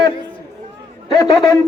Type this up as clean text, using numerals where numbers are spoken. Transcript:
যে তদন্ত।